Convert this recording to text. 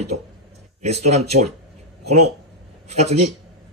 とレストラン調理、この2つに。